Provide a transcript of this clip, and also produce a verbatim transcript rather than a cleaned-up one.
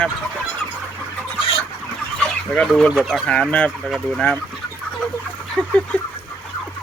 ครับ แล้วก็ดูระบบอาหารนะครับ แล้วก็ดูน้ำ